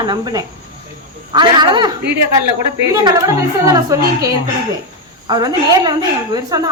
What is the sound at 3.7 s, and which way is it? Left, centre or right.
A woman's voice, centre.